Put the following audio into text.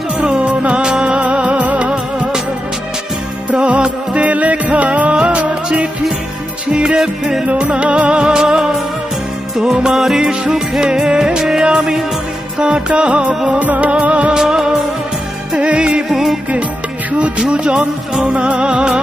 যন্ত্রণা। রক্তে লেখা চিঠি ছিঁড়ে ফেলো না, তোমারই সুখে আমি কাটাবো না। এই বুকে শুধু যন্ত্রণা।